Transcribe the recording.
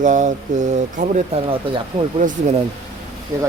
그 카브레타나 어떤 약품을 뿌렸으면은 얘가